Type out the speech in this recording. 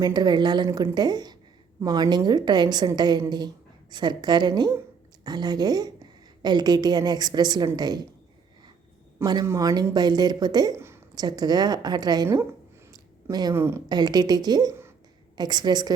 రాజమండ్రి వెళ్ళాలనుకుంటే morning trains ఉంటాయండి. సర్కార్ అని, అలాగే LTT అనే ఎక్స్ప్రెస్లు ఉంటాయి. మనం మార్నింగ్ బయలుదేరిపోతే చక్కగా ఆ ట్రైను మేము LTTకి ఎక్స్ప్రెస్కి.